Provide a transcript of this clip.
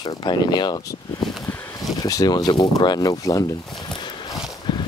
Are a pain in the arse, especially the ones that walk around North London.